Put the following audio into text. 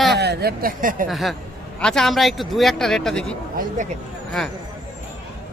হ্যাঁ, রেটটা। আচ্ছা, আমরা একটু দুই একটা রেটটা দেখি। দেখেন। হ্যাঁ।